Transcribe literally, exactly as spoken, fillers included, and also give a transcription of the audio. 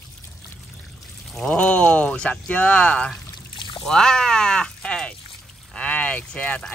Ồ, sạch chưa? Wow. Ai, xe tải.